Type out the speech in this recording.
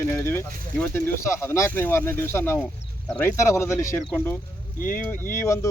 ಹೇಳಿದ್ವಿ. ಇವತ್ತಿನ ದಿವಸ 14ನೇ ವಾರನೇ ದಿವಸ ನಾವು ರೈತರ ಹೊಲದಲ್ಲಿ ಸೇರಿಕೊಂಡು ಈ ಒಂದು.